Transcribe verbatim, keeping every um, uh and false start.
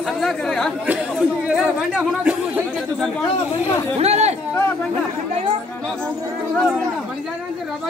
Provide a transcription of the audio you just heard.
हल्ला करे यार। बंडा होना तो सही। होना रे।